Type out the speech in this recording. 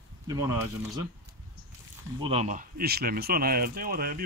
Limon ağacımızın budama işlemi sona erdi. Oraya bir